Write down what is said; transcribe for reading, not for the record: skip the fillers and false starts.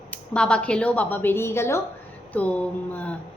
বাবা খেলো, বাবা বেরিয়ে গেল। তো।